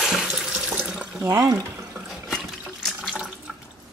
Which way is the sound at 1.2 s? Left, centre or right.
Right.